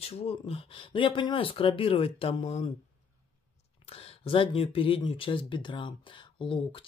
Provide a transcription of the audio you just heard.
Чего? Ну, я понимаю, скрабировать там заднюю, переднюю часть бедра, локти.